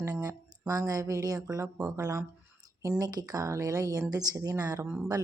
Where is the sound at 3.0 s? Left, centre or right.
Right.